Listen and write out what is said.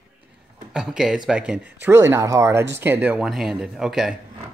Okay, it's back in. It's really not hard. I just can't do it one-handed. Okay.